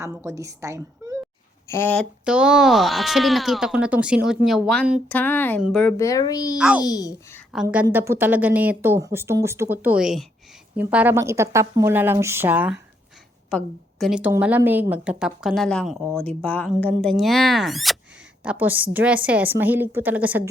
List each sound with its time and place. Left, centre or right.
0.0 s a woman's voice: centre
1.7 s speech: centre
2.2 s a woman's voice: centre
6.0 s speech: centre
6.6 s a woman's voice: centre
6.8 s speech: centre
7.5 s a woman's voice: centre